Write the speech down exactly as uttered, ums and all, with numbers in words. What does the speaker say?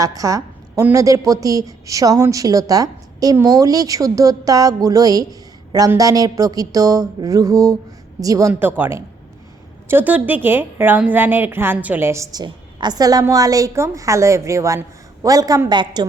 রাখা, অন্যদের প্রতি সহনশীলতা, এই মৌলিক শুদ্ধতাগুলোই রমজানের প্রকৃত রুহু জীবন্ত করে। চতুর্দিকে রমজানের ঘ্রাণ চলে এসছে। আসসালামু আলাইকুম, hello everyone, welcome back to.